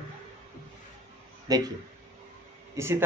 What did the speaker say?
देखिए इसी तरह।